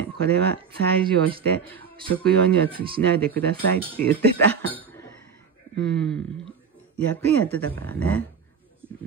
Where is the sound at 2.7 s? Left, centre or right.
Centre.